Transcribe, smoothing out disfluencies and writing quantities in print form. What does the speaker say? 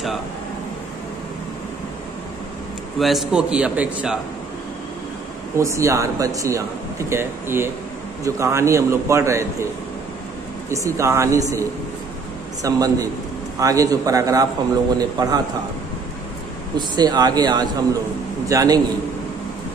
वयस्कों की अपेक्षा होशियार बच्चियां। ठीक है, ये जो कहानी हम लोग पढ़ रहे थे, इसी कहानी से संबंधित आगे जो पैराग्राफ हम लोगों ने पढ़ा था उससे आगे आज हम लोग जानेंगे।